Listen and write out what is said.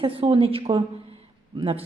Сонечко на.